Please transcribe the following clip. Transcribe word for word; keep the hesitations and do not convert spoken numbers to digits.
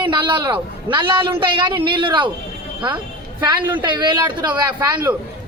నల్లాలు రావు. నల్లాలు ఉంటాయి కానీ నీళ్లు రావు. ఆ? ఫ్యాన్లు ఉంటాయి, వేలాడుతున్న వ్యా- ఫ్యాన్లు.